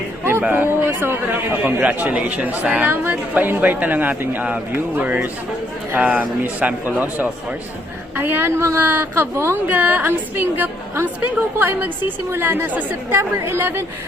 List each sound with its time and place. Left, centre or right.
0.5 s speech: right
1.6 s speech: right
8.8 s speech: right
9.6 s a woman's voice: right
12.6 s speech: right
13.1 s a woman's voice: right